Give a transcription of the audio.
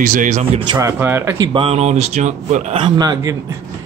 These days I'm getting a tripod. I keep buying all this junk, but I'm not getting.